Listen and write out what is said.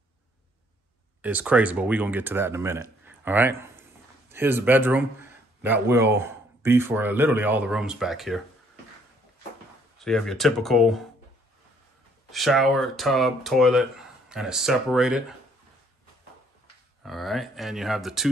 It's crazy, but we're gonna get to that in a minute. All right, here's the bedroom. That will be for literally all the rooms back here. So you have your typical shower, tub, toilet, and it's separated. All right, and you have the two